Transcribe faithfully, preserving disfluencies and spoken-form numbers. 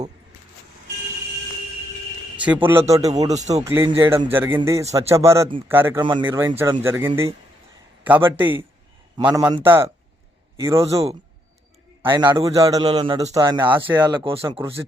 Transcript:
చీపుర్లతోటి ఊడుస్తూ clean చేయడం జరిగింది. స్వచ్ఛ భారత్ కార్యక్రమం నిర్వహించడం జరిగింది. కాబట్టి మనమంతా ఈరోజు ఆయన అడుగుజాడలలో నడుస్తూ ఆయన ఆశయాల కోసం కృషి.